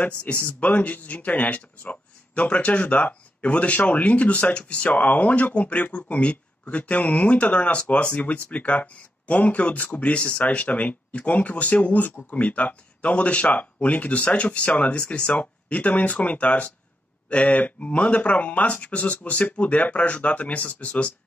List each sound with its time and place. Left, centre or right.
0.0 s speech: left
4.8 s speech: left